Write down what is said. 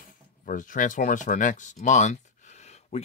For Transformers for next month. We